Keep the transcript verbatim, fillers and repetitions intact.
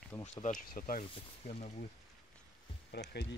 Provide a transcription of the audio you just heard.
Потому что дальше все так же постепенно будет проходить.